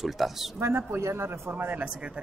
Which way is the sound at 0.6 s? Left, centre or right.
Right.